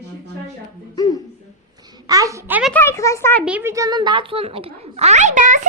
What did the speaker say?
Ay, evet arkadaşlar, bir videonun daha sonuna... Ay ben.